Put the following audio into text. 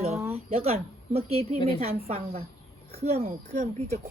เหรอเดี๋ยวก่อน เมื่อกี้พี่ไม่ทันฟังว่ะ เครื่องพี่จะ